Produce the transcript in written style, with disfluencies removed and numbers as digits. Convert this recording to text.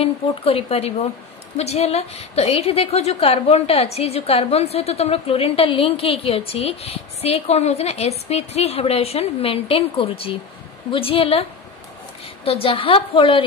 Put କରିପାରିବ। ବୁଝିହେଲା? ତ ଏଇଠି ଦେଖ, ଯୋଉ କାର୍ବନଟା ଅଛି, ଯୋଉ କାର୍ବନ ସହିତ ତମର କ୍ଲୋରିନଟା ଲିଙ୍କ ହେଇକି ଅଛି, ସିଏ କଣ ହଉଛି ନା sp3 ହାଇବ୍ରିଡାଇଜେସନ ମେଣ୍ଟେନ କରୁଛି। ବୁଝିହେଲା? ତ ଯାହା ଫଳରେ।